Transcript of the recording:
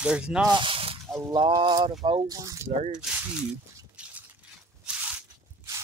There's not a lot of old ones. There is a few.